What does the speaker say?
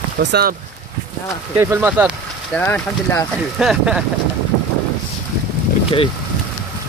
حسام، كيف المطر؟ تمام الحمد لله. Okay.